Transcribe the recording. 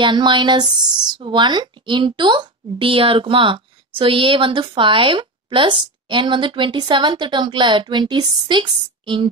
N minus 1 into டியா இருக்குமா? So ஏ வந்து 5 plus n வந்து 27th டேர்ம்க்குல 26.